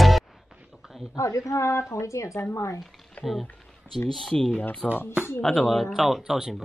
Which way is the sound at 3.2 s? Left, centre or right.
Left.